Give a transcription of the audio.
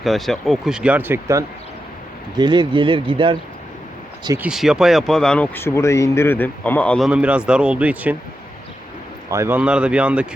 Arkadaşlar o kuş gerçekten gelir gelir gider, çekiş yapa yapa ben o kuşu burada indirirdim. Ama alanın biraz dar olduğu için hayvanlar da bir anda.